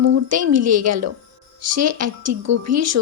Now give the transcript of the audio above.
মুহূর্তেই মিলিয়ে গেল। সে একটি গভীর।